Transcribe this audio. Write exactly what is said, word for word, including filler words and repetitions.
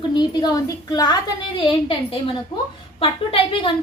నీట్గా ఉంది. క్లాత్ అనేది ఏంటంటే మనకు పట్టు టైపే.